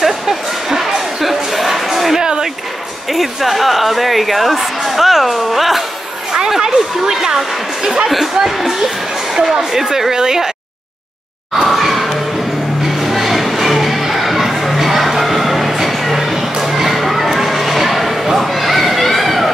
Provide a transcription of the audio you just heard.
I know, look, he's, uh-oh, there he goes. Oh, wow. I know how to do it now. You just have to go underneath, go up. Is it really?